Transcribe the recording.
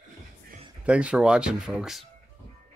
Thanks for watching, folks.